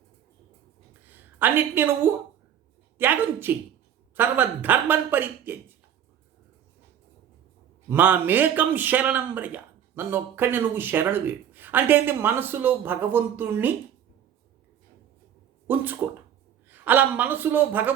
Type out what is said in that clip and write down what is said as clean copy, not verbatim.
అన్నిటినీ నువ్వు త్యాగం చెయ్యి. సర్వధర్మన్ పరిత్యజ్య మామేకం శరణం వ్రజ, నన్ను ఒక్కడిని నువ్వు శరణు వేడు. అంటే ఏంది? మనసులో భగవంతుణ్ణి ఉంచుకోవటం. అలా మనసులో